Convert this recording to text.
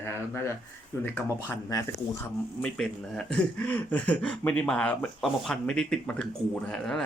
ฮะน่าจะอยู่ในกรรมพันธุ์นะแต่กูทำไม่เป็นนะฮะ ไม่ได้มากรรมพันธุ์ไม่ได้ติดมาถึงกูนะฮะนั่นแหละ